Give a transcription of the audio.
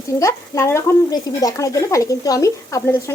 চিচিঙ্গা নানা রকম রেসিপি দেখানোর জন্য, তাহলে কিন্তু আমি আপনাদের সঙ্গে।